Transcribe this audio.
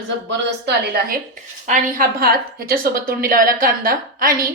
जबरदस्त आलेला आहे. आणि हा भात, ह्याच्यासोबत तोंडी लावायला कांदा आणि.